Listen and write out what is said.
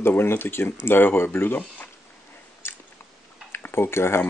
Довольно-таки дорогое блюдо. Полкилограмма.